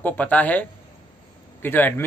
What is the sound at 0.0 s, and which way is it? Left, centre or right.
A man's voice, centre.